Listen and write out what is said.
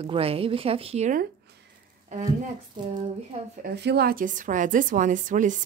Gray we have here. And next we have Filatis thread. This one is really